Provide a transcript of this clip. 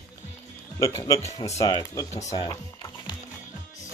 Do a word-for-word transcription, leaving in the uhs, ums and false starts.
Look, look inside, look inside.